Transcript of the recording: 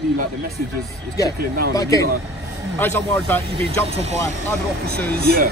Like the message is trickling down. But again, as I'm worried about you being jumped on by other officers,